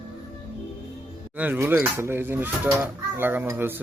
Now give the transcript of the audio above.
জিনিস ভুলে গেছিল, এই জিনিসটা লাগানো হয়েছে।